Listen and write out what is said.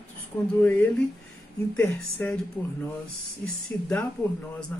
Quando Ele intercede por nós e se dá por nós na